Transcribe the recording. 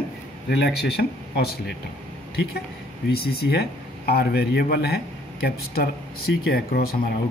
Relaxation oscillator, ठीक है। VCC है, R variable है, कैपेसिटर C के अक्रॉस हमारा।